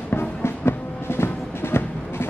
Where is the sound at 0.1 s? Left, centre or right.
Left.